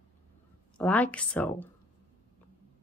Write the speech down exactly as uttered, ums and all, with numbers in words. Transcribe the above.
Like so.